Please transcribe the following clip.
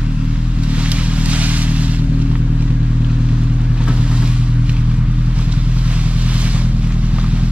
(no speech)